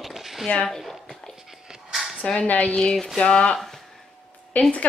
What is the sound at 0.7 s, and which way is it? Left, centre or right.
Speech, centre.